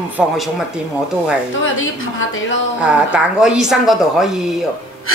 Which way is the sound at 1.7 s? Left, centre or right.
Left.